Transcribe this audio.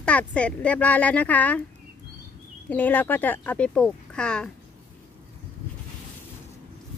ตัดเสร็จเรียบร้อยแล้วนะคะ ทีนี้เราก็จะเอาไปปลูกค่ะ